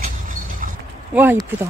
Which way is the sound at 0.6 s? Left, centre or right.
Right.